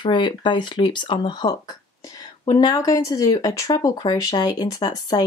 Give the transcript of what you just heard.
Through both loops on the hook. We're now going to do a treble crochet into that same